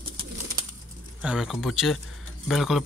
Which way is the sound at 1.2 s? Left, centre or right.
Centre.